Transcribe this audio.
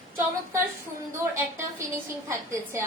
চমৎকার সুন্দর একটা ফিনিশিং থাকতেছে।